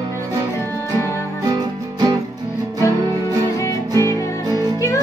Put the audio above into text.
गम है फिर क्यों।